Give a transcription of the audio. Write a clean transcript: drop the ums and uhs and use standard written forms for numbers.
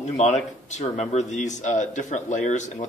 Mnemonic to remember these different layers and what